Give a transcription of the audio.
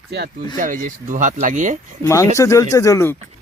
আর তুলছে, আর ওই যে দু হাত লাগিয়ে মাংস জ্বলছে জ্বলুক।